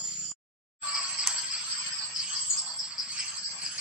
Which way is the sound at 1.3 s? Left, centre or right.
Centre.